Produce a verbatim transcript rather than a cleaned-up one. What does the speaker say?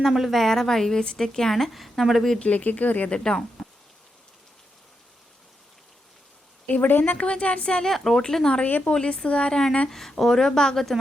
നമ്മൾ വേറെ വഴി വെച്ചിട്ടൊക്കെയാണ് നമ്മുടെ വീട്ടിലേക്ക് കയറിയത് കേട്ടോ. ഇവിടെ നിന്നൊക്കെ വിചാരിച്ചാൽ റോട്ടിൽ നിറയെ പോലീസുകാരാണ് ഓരോ ഭാഗത്തും.